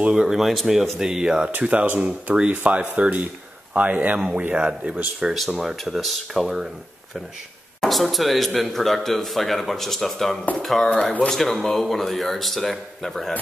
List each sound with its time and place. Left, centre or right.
0.1 s speech: centre
1.6 s speech: right
5.6 s a man's voice: centre
7.9 s a man's voice: centre